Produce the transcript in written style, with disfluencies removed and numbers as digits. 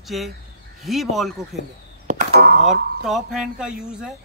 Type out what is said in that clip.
नीचे ही बॉल को खेलें और टॉप हैंड का यूज़ है।